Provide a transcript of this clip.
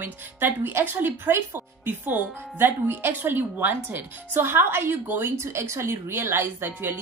That we actually prayed for before, that we actually wanted. So how are you going to actually realize that you are